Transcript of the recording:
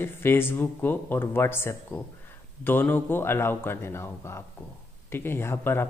Facebook को और WhatsApp को दोनों को अलाउ कर देना होगा आपको, ठीक है। यहाँ पर आप।